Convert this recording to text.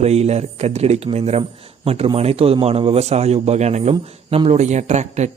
Trailer, கதிரடிக்கும் இயந்திரம் மற்றும் அனைத்து விதமான விவசாய உபகரணங்களும் நம்மளுடைய டிராக்டர்.